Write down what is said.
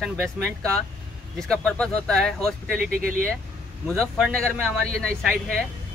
Basement का, जिसका purpose होता है हॉस्पिटैलिटी के लिए। मुजफ्फरनगर में हमारी ये नई साइट है।